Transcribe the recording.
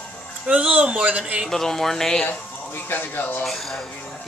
It was a little more than 8. A little more than 8. Yeah, we kind of got lost navigating.